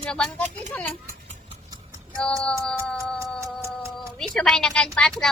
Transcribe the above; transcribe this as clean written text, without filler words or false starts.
બંધ કરી દીધું ને તો વિશુભાઈ ને કઈક પાછલા.